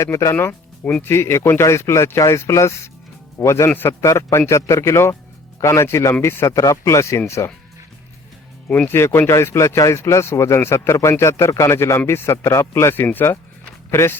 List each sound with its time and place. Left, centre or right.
0.0 s speech: left
0.3 s speech: left
8.9 s speech: left